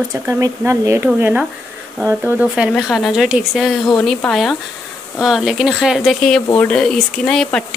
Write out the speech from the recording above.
उस चक्कर में इतना लेट हो गया ना, तो दोपहर में खाना जो है ठीक से हो नहीं पाया। लेकिन खैर देखिए ये बोर्ड इसकी ना ये पट्टी।